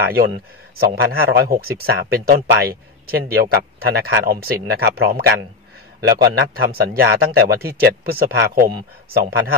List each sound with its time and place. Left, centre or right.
0.0 s speech: right